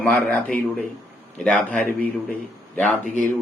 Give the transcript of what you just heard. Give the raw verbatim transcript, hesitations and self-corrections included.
R രാധയിലൂടെ, രാധാരവിയിലൂടെ, രാധികയിലൂടെ.